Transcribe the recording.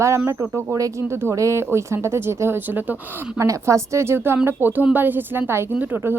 আমরা টোটো করে কিন্তু ধরে ওইখানটাতে যেতে হয়েছিলো। তো মানে ফার্স্টে যেহেতু আমরা প্রথমবার এসেছিলাম, তাই কিন্তু টোটো।